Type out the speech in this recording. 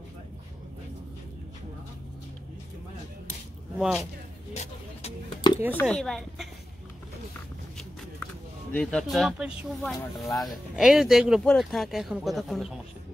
Wow, ঠিক আছে। এই তো এগুলো পরে থাক এখন কতক্ষণ।